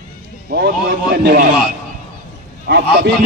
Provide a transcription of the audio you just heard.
बहुत बहुत धन्यवाद। आप सभी।